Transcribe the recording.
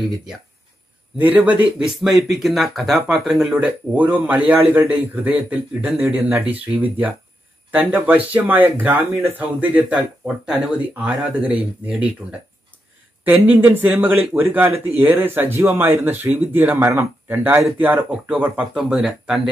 ശ്രീവിദ്യ. നിരവധി വിസ്മയിപ്പിക്കുന്ന കഥാപാത്രങ്ങളിലൂടെ ഓരോ മലയാളികളുടെയും ഹൃദയത്തിൽ ഇടം നേടിയ നടി ശ്രീവിദ്യ തന്റെ വശ്യമായ ഗ്രാമീണ സൗന്ദര്യത്താൽ ഒട്ടനവധി ആരാധകരെയും നേടിയിട്ടുണ്ട്. തെന്നിന്ത്യൻ സിനിമകളിൽ ഒരു കാലത്ത് ഏറെ സജീവമായിരുന്ന ശ്രീവിദ്യയുടെ മരണം 2006 ഒക്ടോബർ 19-ന് തന്റെ